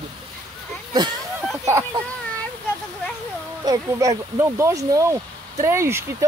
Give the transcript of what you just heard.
Tá com vergonha. Não, dois não. Três, que tem.